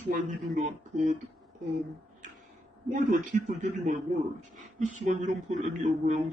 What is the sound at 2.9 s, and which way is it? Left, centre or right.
Speech, right.